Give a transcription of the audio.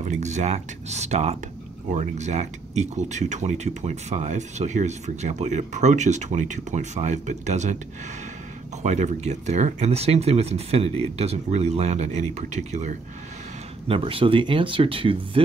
An exact stop or an exact equal to 22.5. So here's, for example, it approaches 22.5 but doesn't quite ever get there. And the same thing with infinity. It doesn't really land on any particular number. So the answer to